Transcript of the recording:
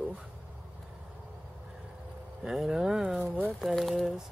I don't know what that is.